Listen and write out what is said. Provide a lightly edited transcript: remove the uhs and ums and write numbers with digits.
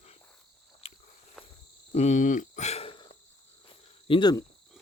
이제.